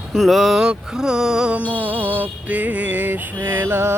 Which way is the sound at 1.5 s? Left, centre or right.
Right.